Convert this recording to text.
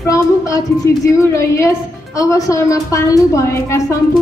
प्रमुख अतिथिज्यू र यस अवसरमा पाल्नुभएका सम्पूर्ण।